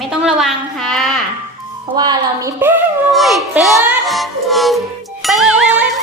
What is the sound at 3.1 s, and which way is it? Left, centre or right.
Music, centre.